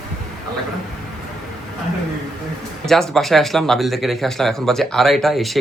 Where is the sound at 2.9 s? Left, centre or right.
Centre.